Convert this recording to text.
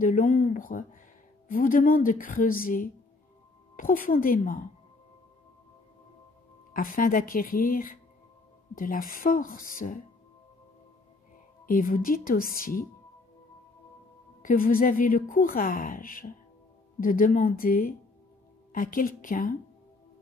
De l'ombre vous demande de creuser profondément afin d'acquérir de la force. Et vous dites aussi que vous avez le courage de demander à quelqu'un.